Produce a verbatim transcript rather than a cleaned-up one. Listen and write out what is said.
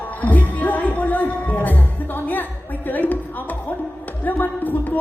คิดมีอะไรคนเลย มีอะไรอ่ะ คือตอนเนี้ยไปเจอไอ้หุ่นขาวมาคน แล้วมันขุดตัว